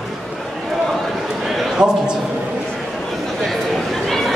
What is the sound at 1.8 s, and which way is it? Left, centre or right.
Speech, centre.